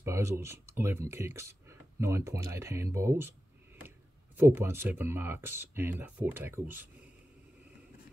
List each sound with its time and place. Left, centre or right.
0.0 s speech: centre
4.4 s speech: centre